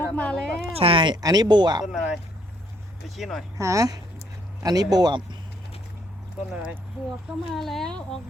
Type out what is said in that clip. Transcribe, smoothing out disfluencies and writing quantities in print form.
มาแล้ว ใช่ อันนี้บวบ ต้นอะไร ไปชี้หน่อย ฮะ อันนี้บวบ ต้นอะไร บวบก็มาแล้วออก